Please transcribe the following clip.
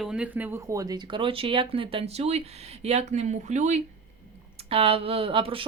У них не виходить. Коротше, як не танцюй, як не мухлюй. А про що?